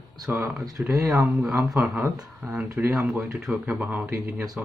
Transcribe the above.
So today I'm Farhad, and today I'm going to talk about Engineersoft